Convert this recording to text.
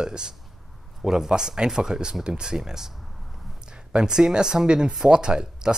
Ist oder was einfacher ist mit dem CMS. Beim CMS haben wir den Vorteil, dass